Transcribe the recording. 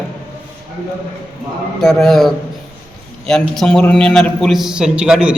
तर यांसमोरून येणारी पोलिसांची गाडी होती.